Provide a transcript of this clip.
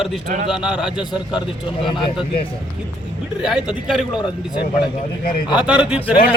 ಇಷ್ಟು ಅನುದಾನ, ರಾಜ್ಯ ಸರ್ಕಾರದ ಇಷ್ಟು ಅನುದಾನ ಅಂತ ಬಿಡ್ರಿ, ಆಯ್ತು. ಅಧಿಕಾರಿಗಳು ಅವ್ರು ಅದನ್ನ ಡಿಸೈಡ್ ಮಾಡಕ್ಕೆ. ಆ ಥರದ್ದಿದ್ರೆ.